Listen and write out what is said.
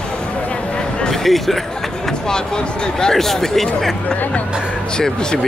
Vader. Where's Vader? Siyempre si